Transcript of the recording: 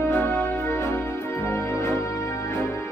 (no speech)